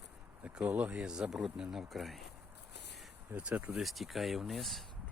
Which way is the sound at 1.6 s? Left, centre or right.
Centre.